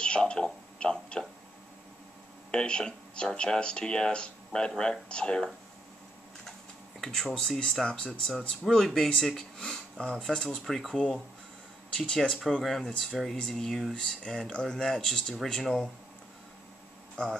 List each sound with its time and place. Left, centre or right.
0.0 s a sound: centre
2.5 s speech: centre
7.0 s speech: centre